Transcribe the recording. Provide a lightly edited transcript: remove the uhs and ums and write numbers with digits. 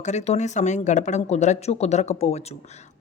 ఒకరితోనే సమయం గడపడం కుదరచ్చు, కుదరకపోవచ్చు.